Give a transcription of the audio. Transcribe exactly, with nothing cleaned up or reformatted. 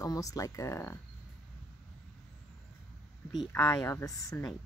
Almost like a the eye of a snake.